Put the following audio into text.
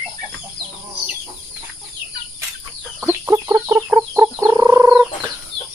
Kruk, kruk, kruk, kruk, kruk, kruk, kruk.